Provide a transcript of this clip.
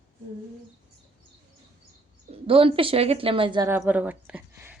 दोन पिशव्या घेतल्या म्हणजे जरा बरं वाटतं.